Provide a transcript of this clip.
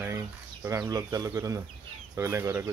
सकाळ ब्लॉग चालू करून सगळें घराक.